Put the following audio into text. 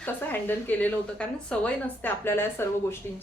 कसं हँडल केलेलं होतं? कारण सवय नसते आपल्याला या सर्व गोष्टींची.